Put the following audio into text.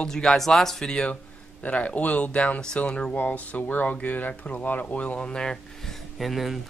Told you guys last video that I oiled down the cylinder walls, so we're all good. I put a lot of oil on there, and then